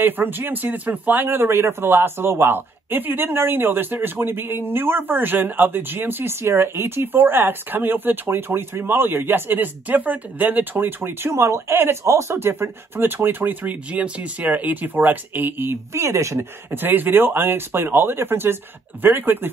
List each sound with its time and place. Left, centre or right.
0.0 s speech: right
16.7 s speech: right